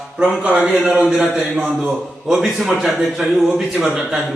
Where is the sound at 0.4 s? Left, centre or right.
Right.